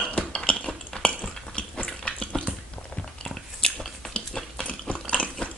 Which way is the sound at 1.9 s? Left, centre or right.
Centre.